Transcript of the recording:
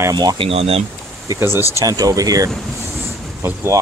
I'm walking on them, because this tent over here was blocked.